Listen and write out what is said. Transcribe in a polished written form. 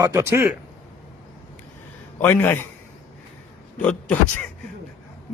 จดชื่อ โอ้ยเหนื่อย จดชื่อ